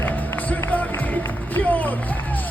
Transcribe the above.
Przed wami Piotr.